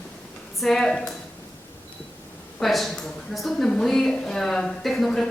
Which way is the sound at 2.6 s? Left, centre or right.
Centre.